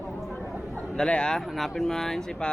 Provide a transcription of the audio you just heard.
Dali ah, hanapin mo na yun si.